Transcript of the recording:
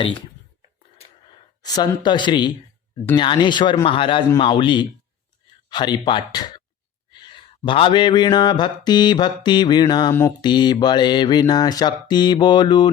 संत श्री ज्ञानेश्वर महाराज माऊली हरिपाठ. भावे विण भक्ती, भक्ती विण मुक्ती, बळे विण शक्ती बोलू.